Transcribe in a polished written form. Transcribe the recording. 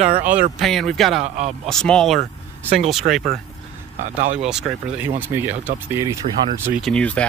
Our other pan, we've got a smaller single scraper, dolly wheel scraper that he wants me to get hooked up to the 8300 so he can use that.